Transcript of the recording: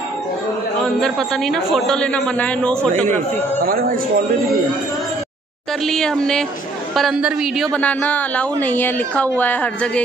और अंदर पता नहीं ना फोटो लेना मना है, नो फोटोग्राफी। हमारे वहाँ इस्कॉन में भी नहीं है। कर लिए हमने, पर अंदर वीडियो बनाना अलाउ नहीं है, लिखा हुआ है हर जगह।